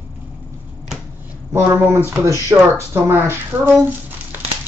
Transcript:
Modern Moments for the Sharks, Tomas Hertl.